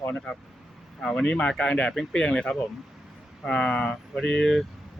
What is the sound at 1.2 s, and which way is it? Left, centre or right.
Speech, left.